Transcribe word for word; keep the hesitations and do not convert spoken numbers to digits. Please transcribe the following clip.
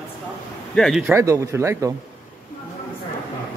Yeah, you tried though with your leg though.